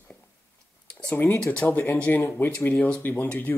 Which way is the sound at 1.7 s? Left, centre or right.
Left.